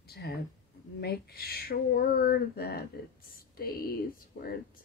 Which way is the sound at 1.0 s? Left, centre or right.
Left.